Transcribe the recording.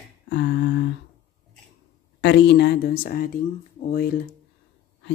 harina doon sa ating oil.